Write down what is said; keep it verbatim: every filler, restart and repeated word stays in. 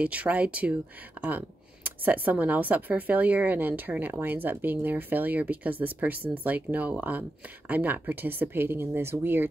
They try to um, set someone else up for failure, and in turn it winds up being their failure because this person's like, no, um, I'm not participating in this. We are